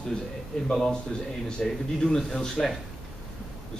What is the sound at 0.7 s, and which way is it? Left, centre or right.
Speech, centre.